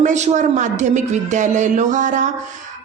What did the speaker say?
परमेश्वर माध्यमिक विद्यालय लोहारा.